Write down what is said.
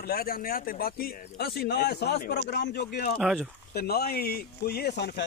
لے جاندے آں۔ تے باقی اسی نہ احساس پروگرام جوگے آں تے نہ ہی کوئی ایہہ سانوں۔